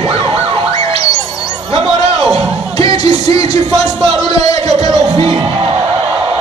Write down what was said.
Na moral, quem é de City faz barulho aí que eu quero ouvir.